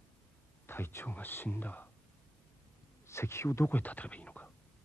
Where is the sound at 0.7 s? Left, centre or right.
Left.